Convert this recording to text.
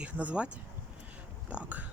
Их назвать. Так.